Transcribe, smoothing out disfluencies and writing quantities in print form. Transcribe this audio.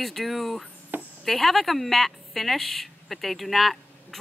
They have like a matte finish, but they do not